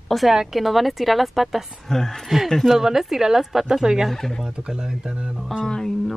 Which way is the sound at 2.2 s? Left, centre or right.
Centre.